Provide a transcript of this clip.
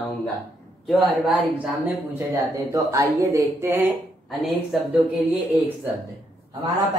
जो हर बार एग्जाम में पूछे जाते हैं। तो आइए देखते हैं अनेक शब्दों के लिए एक शब्द। हमारा।